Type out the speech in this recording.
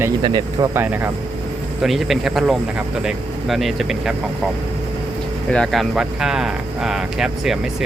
ในอินเทอร์เน็ตทั่วไปนะครับ ตัวนี้จะเป็น cap พัดลมนะครับ ตัวเล็กแล้วนี่จะเป็น cap ของคอม เวลาการวัดค่า cap เสื่อมไม่เสื่อม